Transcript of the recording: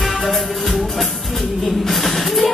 Давай.